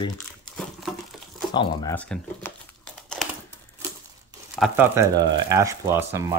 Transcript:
That's all I'm asking. I thought that Ash Blossom